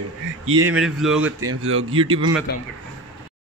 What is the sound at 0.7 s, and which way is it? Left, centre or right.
Speech, centre.